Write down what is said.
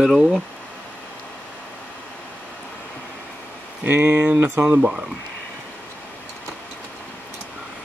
Middle. And nothing on the bottom.